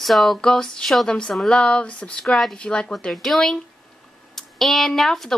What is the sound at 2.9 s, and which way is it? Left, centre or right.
Speech, centre.